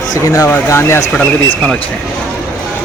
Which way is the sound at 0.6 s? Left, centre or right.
Left.